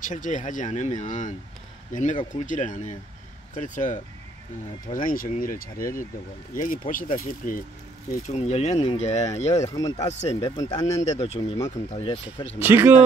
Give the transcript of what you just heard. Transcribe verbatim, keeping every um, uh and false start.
철저히 하지 않으면 열매가 굵지를 않아요. 그래서 어, 도장이 정리를 잘 해야 되고, 여기 보시다시피 지금 열렸는 게 여기 한번 땄어요. 몇 번 땄는데도 지금 이만큼 달렸어요. 그래서 지금.